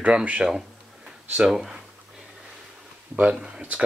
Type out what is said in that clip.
Drum shell. So, but it's got